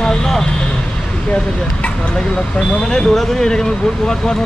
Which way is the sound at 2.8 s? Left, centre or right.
Centre.